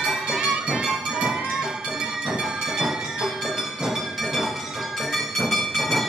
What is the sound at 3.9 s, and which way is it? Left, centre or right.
Music, centre.